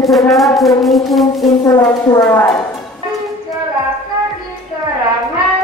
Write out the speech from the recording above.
Develop the nation's intellectual life.